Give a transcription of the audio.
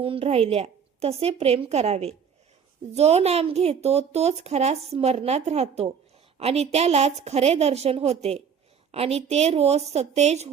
राहिल्या तसे प्रेम करावे. जो नाम घेतो तोच खरा स्मरणात राहतो आणि त्यालाच खरे दर्शन होते आणि ते रोज सतेज.